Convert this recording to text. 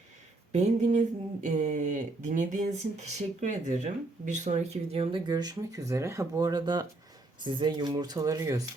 Beni dinlediğiniz için teşekkür ederim. Bir sonraki videomda görüşmek üzere. Ha, bu arada size yumurtaları göstereyim.